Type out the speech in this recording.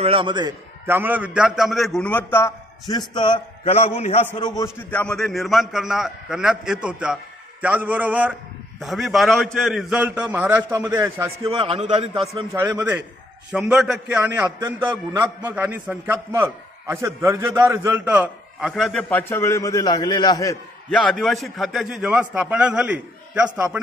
वेळामध्ये. त्यामुळे विद्यार्थ्यांमध्ये गुणवत्ता, शिस्त, कलागुण ह्या सर्व गोष्टी त्यामध्ये निर्माण करण्यात येत होत्या. त्याचबरोबर 10वी 12वीचे रिझल्ट महाराष्ट्रामध्ये शासकीय व अनुदानित आश्रमशाळेमध्ये 100% आणि अत्यंत गुणात्मक आणि संख्यात्मक असे दर्जेदार रिझल्ट 11 ते 5च्या वेळेमध्ये लागलेले आहेत. या आदिवासी खात्याची जेव्हा स्थापना झाली त्या स्थापने.